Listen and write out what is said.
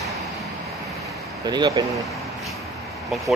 ตัวนี้ก็เป็น บางคน